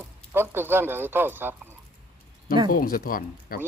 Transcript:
มันเป็นจั่งใดโทรศัพท์นี่ ลำโพงสะท้อนครับ